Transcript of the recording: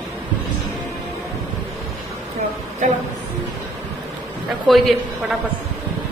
ଚାଲ, ଖୋଇଦିଏ ଫଟାଫଟ।